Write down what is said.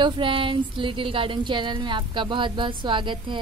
Hello friends, little garden channel में आपका बहुत बहुत स्वागत है।